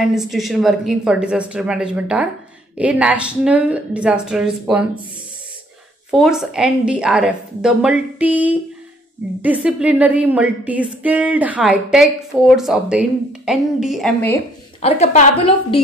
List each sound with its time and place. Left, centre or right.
0.0 s a woman's voice: centre
6.1 s a woman's voice: centre
14.8 s a woman's voice: left